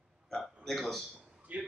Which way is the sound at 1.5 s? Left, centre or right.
Right.